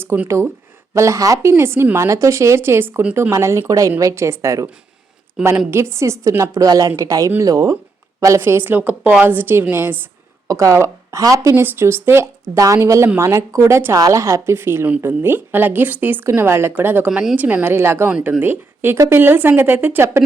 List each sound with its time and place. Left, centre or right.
0.1 s a woman's voice: right
5.4 s a woman's voice: centre
5.7 s a woman's voice: right
8.4 s a woman's voice: right
10.5 s a woman's voice: right
11.5 s a woman's voice: right
12.5 s a woman's voice: right
18.9 s speech: right
19.2 s a woman's voice: right